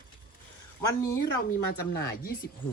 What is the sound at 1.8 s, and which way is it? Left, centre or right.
Speech, left.